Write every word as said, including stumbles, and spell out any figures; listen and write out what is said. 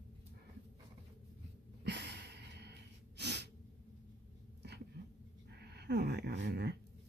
How that got in there.